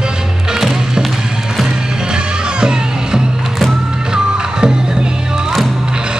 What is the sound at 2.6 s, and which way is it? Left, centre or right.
Music, centre.